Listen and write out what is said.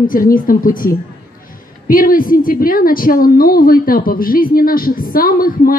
Тернистом пути. 1 сентября – начало нового этапа в жизни наших самых маленьких.